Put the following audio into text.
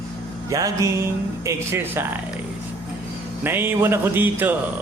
Jogging, exercise. Naiwan ako dito.